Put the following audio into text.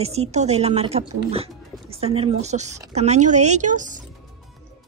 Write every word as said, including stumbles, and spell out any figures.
De la marca Puma. Están hermosos. Tamaño de ellos.